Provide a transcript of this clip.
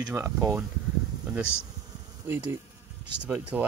Amount of pollen on this lady just about to land.